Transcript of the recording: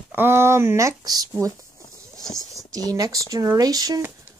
Next with the next generation,